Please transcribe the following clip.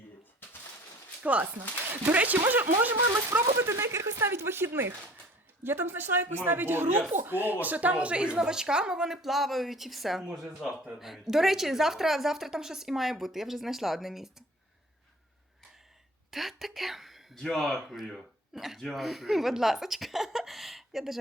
Класно. До речі, можемо ми спробувати на якихось навіть вихідних. Я там знайшла якусь Ми навіть групу, обов'язково що там уже із спробуємо. новачками вони плавають і все. Може, завтра навіть. До речі, завтра там щось і має бути. Я вже знайшла одне місце. Та таке. Дякую. Дякую. Будь ласочка. Я дуже.